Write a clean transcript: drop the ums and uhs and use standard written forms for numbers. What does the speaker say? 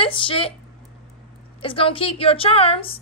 This shit is going to keep your charms.